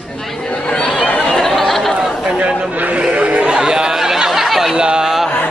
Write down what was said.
Kaya naman. Kaya naman pala.